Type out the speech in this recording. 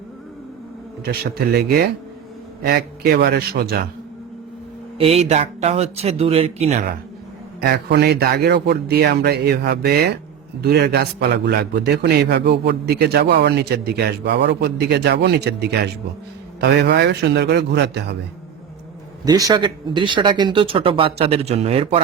এটার সাথে লেগে একেবারে সোজা। এই দাগটা হচ্ছে দূরের কিনারা। এখন এই দাগের ওপর দিয়ে আমরা এভাবে দূরের গাছপালাগুলো আঁকবো। দেখুন, এইভাবে উপর দিকে যাব, আবার নিচের দিকে আসবো, আবার উপর দিকে যাব, নিচের দিকে আসবো। তবে এভাবে সুন্দর করে ঘোরাতে হবে। দৃশ্যটা কিন্তু ছোট বাচ্চাদের জন্য। এরপর।